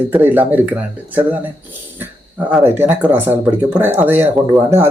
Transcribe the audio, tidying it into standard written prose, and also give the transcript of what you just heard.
நித்திரை இல்லாமல் இருக்கிறான். சரிதானே? ரைட், எனக்கு ஒரு அசால் படிக்க போகிறேன், அதை கொண்டு வாண்டு.